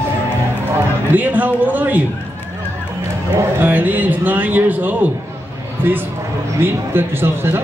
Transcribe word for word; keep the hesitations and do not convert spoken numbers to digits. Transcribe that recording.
Liam, how old are you? All right, Liam's nine years old. Please, Liam, get yourself set up.